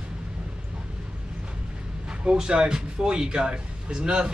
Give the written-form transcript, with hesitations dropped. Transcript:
Also, before you go, there's another